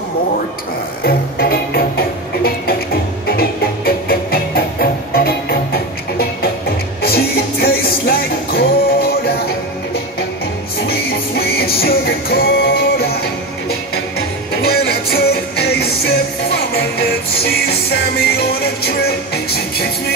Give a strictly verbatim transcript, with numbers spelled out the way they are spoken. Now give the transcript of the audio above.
More time. She tastes like cola, sweet, sweet sugar cola. When I took a sip from her lips, she sent me on a trip. She keeps me.